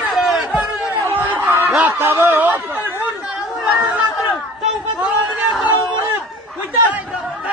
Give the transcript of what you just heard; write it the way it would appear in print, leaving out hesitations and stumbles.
Gata, bă, opa! Uitați!